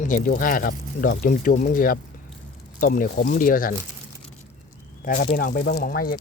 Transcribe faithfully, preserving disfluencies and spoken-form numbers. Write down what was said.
เห็ดยูค่าครับ ดอกจุ่มๆมั้งสิครับ ต้มเนี่ยขมเดียวสัน ไปครับพี่น้องไปเบิ้งหมองไม้อีก